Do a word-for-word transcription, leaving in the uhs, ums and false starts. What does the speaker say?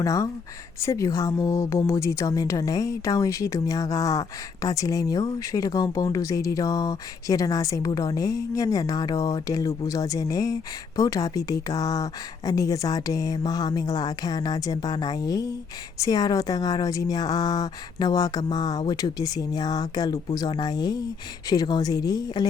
နောက်စစ်ဗျူဟာမှူးဗိုလ်မှူးကြီးကျော်မင်းထွန်းနဲ့တာဝန်ရှိသူများကတာချီလိတ်မြို့ရွှေတိဂုံပုံတူစေတီတော်ရတနာစိန်ဖူးတော်နှင့်ငှက်မျက်နာတော်တင်လူပူဇော်ခြင်းနှင့်ဗုဒ္ဓပိသေကအနိကစားတင်မဟာမင်္ဂလာအခမ်းအနားကျင်းပနိုင်ရေးဆရာတော်သံဃာတော်ကြီးများအားနဝကမဝတ္ထုပစ္စည်းများကပ်လှူပူဇော်နိုင်ရေးရွှေတိဂုံစေတီအလ